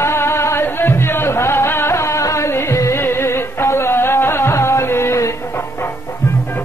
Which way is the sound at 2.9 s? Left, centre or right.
Left.